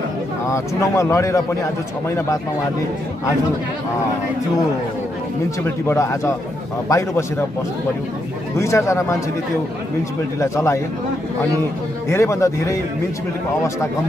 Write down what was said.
चुनावमा लडेर पनि आज 6 महिना बादमा उहाँले आज त्यो म्युनिसिपालिटीबाट आज बाहिर बसेर बस्नु पर्यो। दुई चारजना मान्छेले त्यो म्युनिसिपालिटीलाई चलाए अनि धेरैभन्दा धेरै म्युनिसिपालिटीको अवस्था गम्भीर।